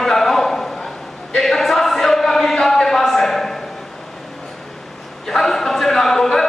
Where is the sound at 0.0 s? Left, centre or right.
Centre.